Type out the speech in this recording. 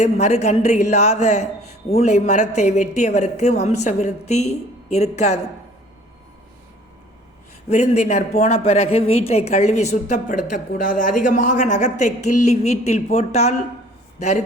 மறுகன்று இல்லாத ஊளை மரத்தை வெட்டியவருக்கு வம்ச விருத்தி இருக்காது. விருந்தினர் போன பிறகு வீட்டை கழுவி சுத்தப்படுத்தக்கூடாது. அதிகமாக நகத்தை கிள்ளி வீட்டில் போட்டால்.